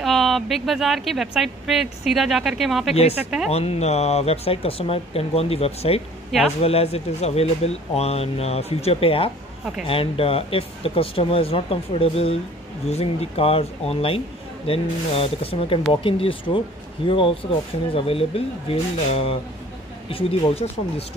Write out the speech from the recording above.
Big बाजार की website पे सीधा जा करके वहाँ पे खरीद सकते हैं? On website, customer can go on the website as well as it is available on FuturePay app. Okay. And if the customer is not comfortable using the cars online, then the customer can walk in the store. Here also the option is available. We'll issue the vouchers from the store.